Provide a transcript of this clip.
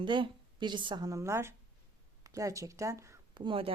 De birisi hanımlar. Gerçekten bu model.